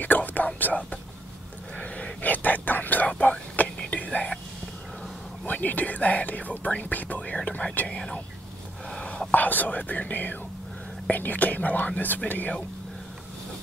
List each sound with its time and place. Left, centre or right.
0.0 s whispering: left
0.6 s speech: left
2.2 s a sound: left
3.9 s whispering: left
5.4 s speech: left
7.9 s speech: centre
8.9 s whispering: centre
9.3 s speech: left